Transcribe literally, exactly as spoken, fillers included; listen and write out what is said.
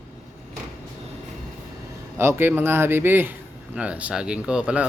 Okay mga habibi, ah, saging ko pala.